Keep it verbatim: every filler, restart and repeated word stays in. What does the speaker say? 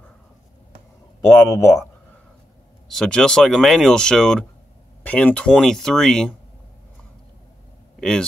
Blah, blah, blah. So just like the manual showed, pin twenty-three is